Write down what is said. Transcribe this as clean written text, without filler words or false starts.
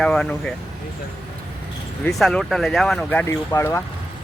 જવાનું છે વિશાલ હોટલે જવાનું ગાડી ઉપાડવા.